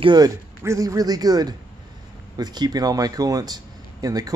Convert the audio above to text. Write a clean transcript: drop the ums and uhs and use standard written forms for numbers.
Good, really, really good with keeping all my coolant in the